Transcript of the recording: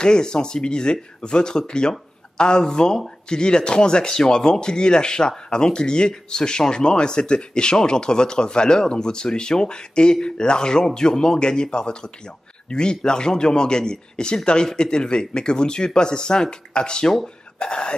Pré-sensibiliser votre client avant qu'il y ait la transaction, avant qu'il y ait l'achat, avant qu'il y ait ce changement et cet échange entre votre valeur, donc votre solution, et l'argent durement gagné par votre client. Lui, l'argent durement gagné. Et si le tarif est élevé, mais que vous ne suivez pas ces 5 actions,